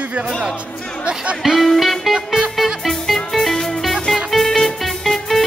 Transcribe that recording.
Very much.